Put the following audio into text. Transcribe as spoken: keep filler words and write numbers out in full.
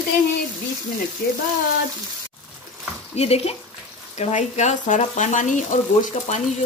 हैं बीस मिनट के बाद। ये देखें कढ़ाई का सारा पानी और गोश्त का पानी जो।